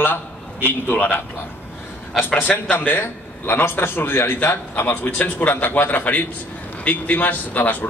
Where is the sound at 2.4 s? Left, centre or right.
Left.